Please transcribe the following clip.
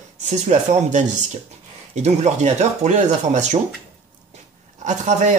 C'est sous la forme d'un disque. Et donc l'ordinateur, pour lire les informations, à travers